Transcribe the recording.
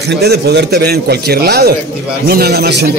Gente de poderte ver en cualquier lado, no nada más en